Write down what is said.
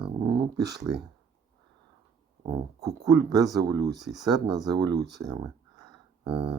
Ну, пішли. О, кукуль без еволюцій, серна з еволюціями.